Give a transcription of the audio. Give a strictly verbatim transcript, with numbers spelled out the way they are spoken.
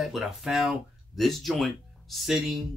But I found this joint sitting.